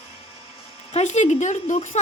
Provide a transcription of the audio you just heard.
Kaçla gidiyoruz? 90.